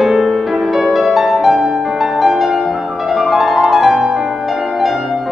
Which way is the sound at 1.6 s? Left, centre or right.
Centre.